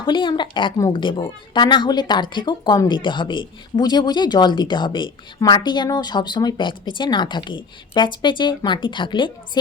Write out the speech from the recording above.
তাহলেই আমরা এক মুখ দেব, তা না হলে তার থেকেও কম দিতে হবে। বুঝে বুঝে জল দিতে হবে। মাটি যেন সবসময় প্যাচপ্যাচে না থাকে। প্যাচপ্যাচে মাটি থাকলে।